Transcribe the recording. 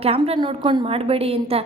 Camera ನೋಡ್ಕೊಂಡು ಮಾಡಬೇಡಿ ಅಂತ.